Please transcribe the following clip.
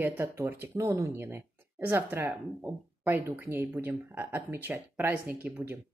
Этот тортик, но он у Нины. Завтра пойду к ней, будем отмечать праздники, будем.